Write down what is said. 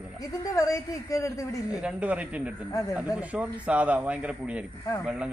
ഇതിന്റെ വെറൈറ്റി ഇക്കയുടെ അടുത്ത് ഇവിടെ ഇല്ലേ? രണ്ട് വെറൈറ്റി എന്റെ അടുത്തുണ്ട്. അത് ബുഷ് ഓറഞ്ച് സാധാ ഭയങ്കര പുളിയായിരിക്കും, വെള്ളം.